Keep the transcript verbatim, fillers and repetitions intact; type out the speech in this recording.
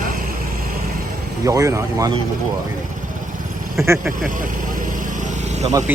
Hindi ako yun ha, si Manong Bubo ha. Yun. So mag